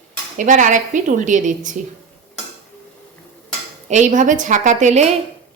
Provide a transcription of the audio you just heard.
এবার আর এক পিঠ উল্টিয়ে দিচ্ছি। এইভাবে ছাঁকা তেলে।